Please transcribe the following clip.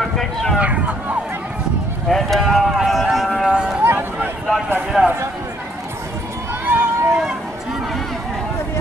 Picture. And get out.